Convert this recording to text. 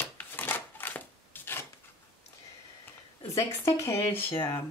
Sechs der Kelche.